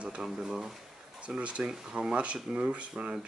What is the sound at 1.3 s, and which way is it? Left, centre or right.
Speech, right.